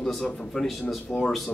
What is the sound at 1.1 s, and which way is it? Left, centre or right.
Speech, left.